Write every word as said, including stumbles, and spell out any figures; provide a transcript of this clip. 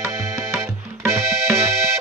(no speech)